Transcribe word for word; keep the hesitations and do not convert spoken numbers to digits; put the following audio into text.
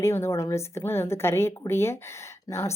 வந்து உடம்புல சேர்த்துக்கலாம். அது வந்து கரையக்கூடிய நார்.